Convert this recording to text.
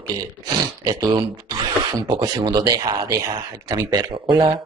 Que estuve un poco de segundos. Deja, deja. Aquí está mi perro. Hola.